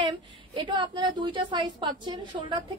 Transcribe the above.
এটাও আপনারা দুইটা সাইজ পাচ্ছেন, শোল্ডার থেকে।